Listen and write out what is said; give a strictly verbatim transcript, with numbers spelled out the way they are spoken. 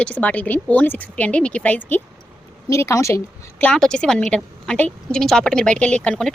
వచ్చేసి bottle green, only six fifty అండి. మీకు ఈ ప్రైస్కి మీరు కౌంట్ చేయండి. క్లాత్ వచ్చేసి వన్ మీటర్, అంటే ఇంచుమించు ఆపట్టు మీరు బయటకు వెళ్ళి కనుక్కోండి.